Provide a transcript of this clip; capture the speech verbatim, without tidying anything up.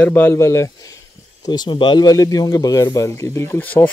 बाल वाला है, तो इसमें बाल वाले भी होंगे, बग़ैर बाल के, बिल्कुल सॉफ्ट।